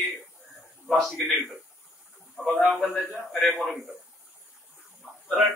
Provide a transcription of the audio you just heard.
പ്ലാസ്റ്റിക്കിന്റെ കിട്ടും. അപ്പൊ അതാകുമ്പോ എന്താ വെച്ചാൽ ഒരേപോലെ കിട്ടും. അത്ര.